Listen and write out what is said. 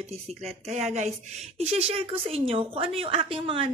Secret. Kaya guys, i-share ko sa inyo kung ano yung aking mga